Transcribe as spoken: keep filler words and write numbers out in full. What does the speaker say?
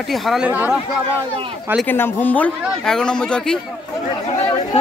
হারালের ঘোড়া, মালিকের নাম ভোম্বল, এগারো নম্বর জকি।